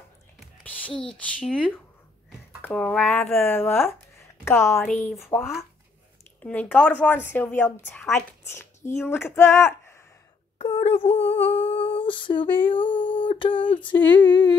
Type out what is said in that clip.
Pichu, Graveler, Gardevoir, and then Gardevoir and Sylveon tag team. Look at that! Gardevoir, Sylveon tag team.